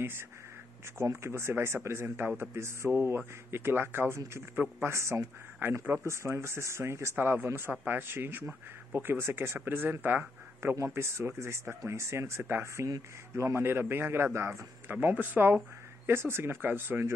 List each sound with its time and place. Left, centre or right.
0.9 s speech: right
5.1 s speech: right
6.0 s speech: right
7.2 s speech: right
10.8 s speech: right
12.8 s speech: right
14.9 s speech: right